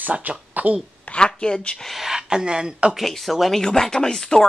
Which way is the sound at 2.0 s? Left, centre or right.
Centre.